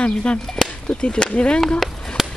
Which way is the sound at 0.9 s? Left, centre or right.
Left.